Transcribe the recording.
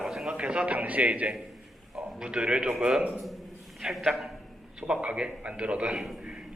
생각해서 당시에 이제 무드를 조금 살짝 소박하게 만들어둔.